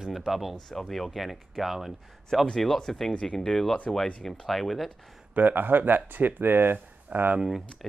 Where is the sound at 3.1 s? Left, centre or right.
Left.